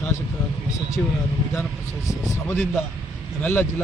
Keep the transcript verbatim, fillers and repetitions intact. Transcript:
ಶಾಸಕರ, ನಮ್ಮ ಸಚಿವರ, ನಮ್ಮ ವಿಧಾನ ಪರಿಷತ್ ಶ್ರಮದಿಂದ ನಾವೆಲ್ಲ ಜಿಲ್ಲಾ.